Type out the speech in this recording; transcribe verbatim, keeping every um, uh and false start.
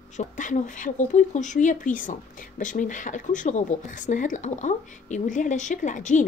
شوف طحنوه في الغوبو يكون شوية puissant باش ما ينحرقلكمش الغوبو. خصنا هاد الاو أو يولي على شكل عجينه.